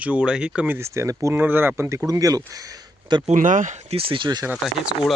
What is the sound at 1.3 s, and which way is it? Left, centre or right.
Speech, right.